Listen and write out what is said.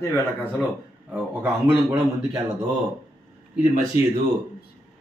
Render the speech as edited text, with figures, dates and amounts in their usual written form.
వీళ్ళకి అసలు ఒక అంగుళం కూడా ముందుకెళ్ళదు. ఇది మసీదు.